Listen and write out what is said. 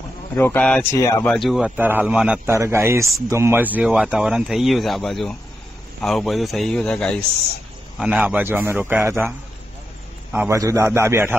રોકાયા છીએ આ બાજુ અત્યારે હાલમાં. અત્યારે ગાઈસ, ધુમ્મસ જેવું વાતાવરણ થઈ ગયું છે આ બાજુ, આવું બધું થઈ ગયું છે ગાઈસ. અને આ બાજુ અમે રોકાયા હતા. આ બાજુ દાદા બેઠા.